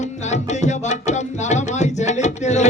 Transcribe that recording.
நந்திய வட்டம் நலமாய் செழித்திருக்கும்.